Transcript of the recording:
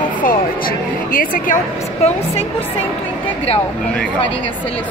Forte. E esse aqui é o pão 100% integral, com farinha selecionada.